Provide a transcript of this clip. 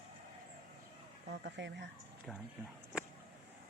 พอกาแฟไหมคะ ครับ